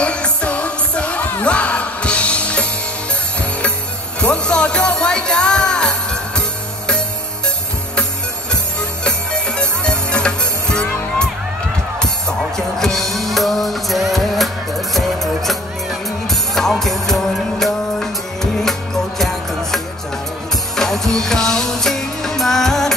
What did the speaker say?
สุดสุดว่า คนโสดโยกไว้จ้า ก็แค่คนโดนเท เดินเซมาทางนี้ก็แค่คนโดนดีก็แค่คนเสียใจ แต่ถูกเขาทิ้งมา